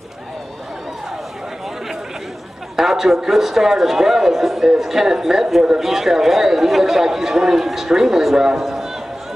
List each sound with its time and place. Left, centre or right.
2.7 s a man's voice: centre